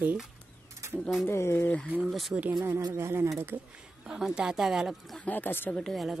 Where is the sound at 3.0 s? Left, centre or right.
Right.